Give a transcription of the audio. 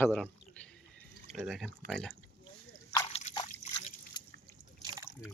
সাধারণ। এই দেখেন বাইলা।